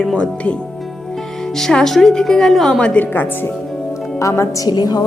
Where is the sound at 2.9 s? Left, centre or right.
Left.